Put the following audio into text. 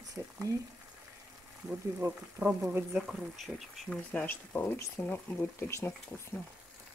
И буду его попробовать закручивать. В общем, не знаю, что получится, но будет точно вкусно.